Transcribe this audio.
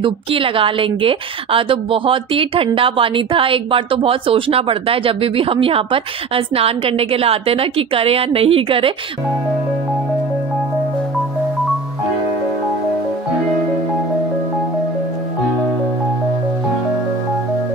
डुबकी लगा लेंगे। तो बहुत ही ठंडा पानी था। एक बार तो बहुत सोचना पड़ता है जब भी हम यहाँ पर स्नान करने के लिए आते हैं ना कि करें या नहीं करें।